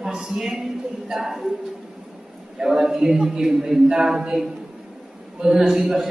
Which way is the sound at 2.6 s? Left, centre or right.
Centre.